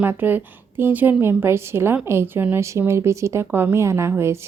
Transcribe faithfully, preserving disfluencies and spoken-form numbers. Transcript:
মাত্র তিনজন মেম্বার ছিলাম, এই জন্য শিমের বিচিটা কমই আনা হয়েছে।